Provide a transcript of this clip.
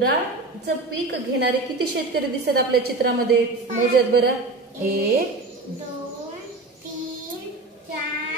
गुराळचं पीक घेणारे किती शेतकरी दिसतात आपल्या चित्रामध्ये? मोजत बरं. एक, 2, 3, 4.